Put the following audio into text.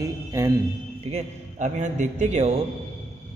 N, ठीक है। आप यहाँ देखते क्या हो?